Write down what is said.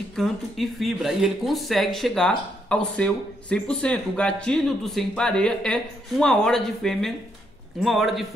Canto e fibra, e ele consegue chegar ao seu 100%. O gatilho do sem pareia é uma hora de fêmea, uma hora de